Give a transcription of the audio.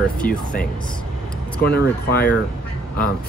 A few things. It's going to require